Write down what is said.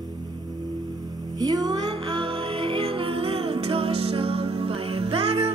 You and I in a little toy shop, buy a bag of